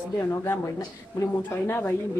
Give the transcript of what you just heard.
N'ogamba buli muntu alina abayimbi.